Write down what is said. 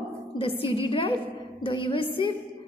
The CD drive, the USB.